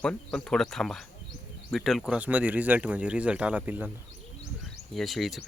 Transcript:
पण पण थोडं थांबा. बिटल क्रॉसमध्ये रिझल्ट म्हणजे रिझल्ट आला पिल्लांना या शेळीचं.